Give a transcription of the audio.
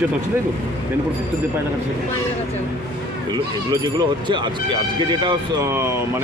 হচ্ছে তাই তো? বেনুপুর দিয়ে পায়রা কাছে। এগুলো যেগুলো হচ্ছে আজকে যেটা মানে।